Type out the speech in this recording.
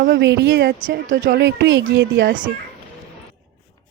বাবা বেরিয়ে যাচ্ছে, তো চলো একটু এগিয়ে দিয়ে আসি।